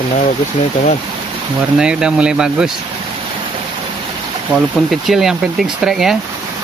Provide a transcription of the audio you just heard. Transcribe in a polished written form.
Warna bagus nih teman. Warnanya udah mulai bagus. Walaupun kecil yang penting strike ya.